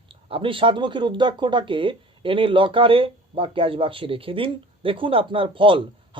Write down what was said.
আপনি সাতমুখী রুদ্রাক্ষটাকে এনে লকারে বা ক্যাশ বাক্সে রেখে দিন, দেখুন আপনার ফল।